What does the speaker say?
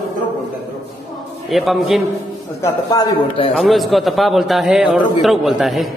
ये पंपकिन। उसका तपा भी बोलता है। हम लोग इसको तपा बोलता है और त्रोक बोलता है।